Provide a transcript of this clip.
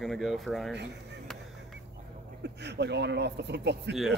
Going to go for Ironton. Like on and off the football field. Yeah.